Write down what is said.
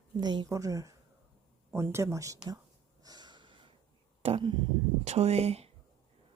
근데 이거를 언제 마시냐? 일단 저의